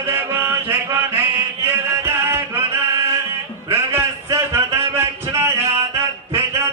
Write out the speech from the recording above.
మృగస్య.